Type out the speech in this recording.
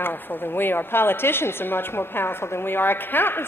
Powerful than we are. Politicians are much more powerful than we are. Accountants.